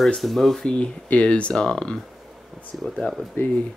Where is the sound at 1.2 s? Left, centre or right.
Left.